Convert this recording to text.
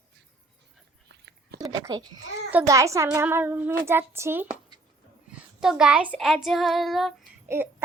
দেখাই। তো গাইস, আমি আমার রুমে যাচ্ছি। তো গাইস, এজ হলো।